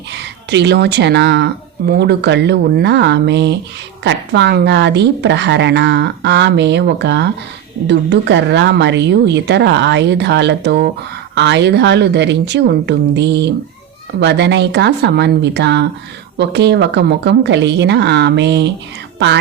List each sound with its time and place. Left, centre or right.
0.1 s a woman's voice: right